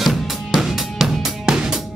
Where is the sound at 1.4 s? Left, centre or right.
Centre.